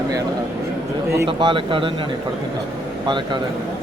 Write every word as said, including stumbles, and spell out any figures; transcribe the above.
സിനിമയാണ് ആഘോഷം. മൊത്തം പാലക്കാട് തന്നെയാണ് ഈ പടത്തിന്റെ, പാലക്കാട് തന്നെ.